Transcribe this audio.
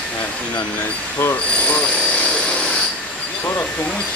Näe, siin on Sorosko.